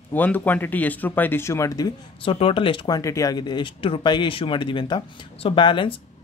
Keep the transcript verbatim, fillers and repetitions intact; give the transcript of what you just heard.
ಒಂದು ಕ್ವಾಂಟಿಟಿ ಎಷ್ಟು ರೂಪಾಯಿದು ಇಶ್ಯೂ ಮಾಡಿದ್ದೀವಿ, ಸೊ ಟೋಟಲ್ ಎಷ್ಟು ಕ್ವಾಂಟಿಟಿ ಆಗಿದೆ, ಎಷ್ಟು ರೂಪಾಯಿಗೆ ಇಶ್ಯೂ ಮಾಡಿದ್ದೀವಿ ಅಂತ. So balance.